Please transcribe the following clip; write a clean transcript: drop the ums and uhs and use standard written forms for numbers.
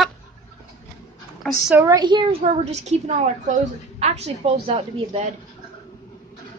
So right here is where we're just keeping all our clothes. It actually folds out to be a bed.